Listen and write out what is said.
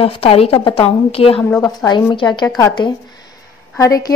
अफ्तारी का बताऊं कि हम लोग अफ्तारी में क्या क्या खाते हैं। हर एक की।